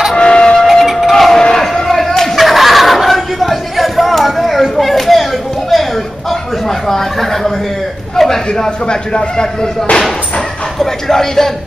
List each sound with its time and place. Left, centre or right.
0.1 s music: left
0.7 s a sound: centre
1.1 s crowd: centre
6.9 s a sound: centre
8.6 s a man's voice: left
10.8 s speech: centre